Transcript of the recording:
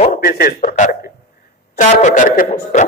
और विशेष प्रकार के, चार प्रकार के पुष्प।